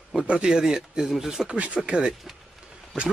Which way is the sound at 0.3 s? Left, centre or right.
Centre.